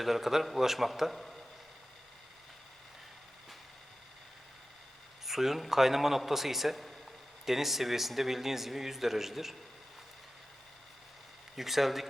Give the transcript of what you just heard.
Kadar ulaşmakta. Suyun kaynama noktası ise deniz seviyesinde bildiğiniz gibi 100 derecedir. Yükseldik.